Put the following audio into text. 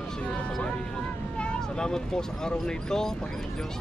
Sa iyong kapangyarihan. Salamat po sa araw na ito, Panginoon Diyos.